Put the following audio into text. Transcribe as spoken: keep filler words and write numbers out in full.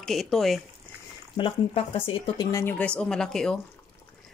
Ito eh. Malaking pack kasi ito. Tingnan nyo guys. Oh, malaki oh.